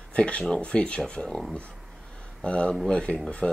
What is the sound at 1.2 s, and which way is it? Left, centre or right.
Speech, centre.